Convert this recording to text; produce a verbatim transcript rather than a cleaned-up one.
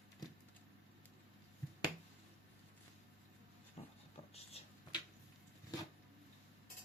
O, zobaczcie.